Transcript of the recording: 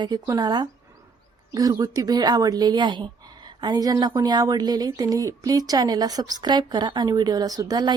की कुणाला घरगुती भेळ आवडलेली आहे आणि ज्यांना कोणी आवडलेले त्यांनी प्लीज चॅनेलला सबस्क्राईब करा आणि व्हिडिओला सुद्धा लाईक.